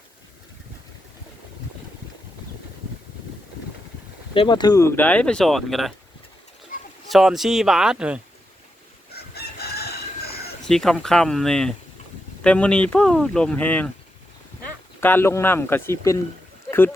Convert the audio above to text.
แต่ว่าถืกได้ไปสอนก็ได้ สอน 4 บาทเฮ้ย สีค่ำๆ นี่ แต่มื้อนี้ปู๊ลมแฮง การลงน้ำก็สิเป็น คึด